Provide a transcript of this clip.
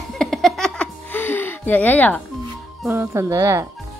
Dạ dạ dạ. Ô, thần đấy là.